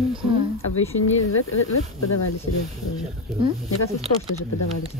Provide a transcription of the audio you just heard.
А вы еще не в этот подавались или? Мне кажется, в прошлый же подавались.